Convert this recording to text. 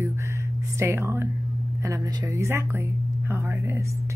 Stay on. And I'm going to show you exactly how hard it is.